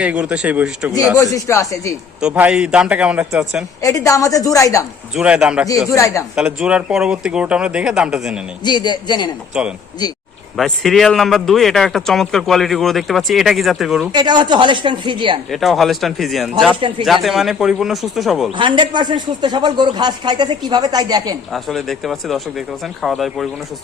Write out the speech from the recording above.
এই গরুতে সেই বৈশিষ্ট্যগুলো আছে। বৈশিষ্ট্য আছে, জি। তো ভাই, দামটা কেমন রাখতে চাচ্ছেন? এটির দাম হচ্ছে জোড়াই দাম। জোড়ায় দাম রাখতে চাচ্ছেন। জি, জোড়ায় দাম। তাহলে জোড়ার পরবর্তী গরুটা আমরা দেখে দামটা জেনে নেই। জি, জেনে নেন। চলেন। জি। ভাই, সিরিয়াল নাম্বার 2, এটা একটা চমৎকার কোয়ালিটি গরু দেখতে পাচ্ছি। এটা কি জাতের গরু? এটা হচ্ছে হলস্টাইন ফ্রিজিয়ান। এটাও হলস্টাইন ফ্রিজিয়ান। Holstein Friesian, জি। জাতে মানে পরিপূর্ণ সুস্থ সবল। 100% সুস্থ সবল গরু, ঘাস খাইতেছে কিভাবে তাই দেখেন। আসলে দেখতে পাচ্ছি দর্শক দেখতে পাচ্ছেন, খাওয়া দাওয়া পরিপূর্ণ সুস্থ।